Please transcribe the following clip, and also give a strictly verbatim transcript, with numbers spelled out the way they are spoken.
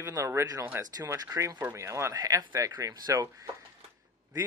Even the original has too much cream for me. I want half that cream. So